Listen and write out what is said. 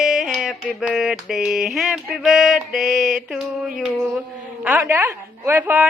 Happy birthday, Happy birthday to you. เอาเดี๋ยวอวยพร.